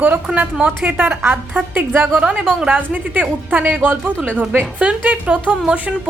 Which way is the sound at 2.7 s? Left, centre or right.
Right.